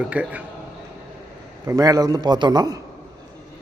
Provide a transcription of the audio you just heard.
இருக்குது. இப்போ மேலேருந்து பார்த்தோன்னா.